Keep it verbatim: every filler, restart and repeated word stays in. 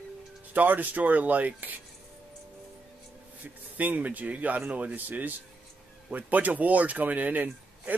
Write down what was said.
Star Destroyer-like thingamajig. I don't know what this is. With a bunch of wargs coming in, and it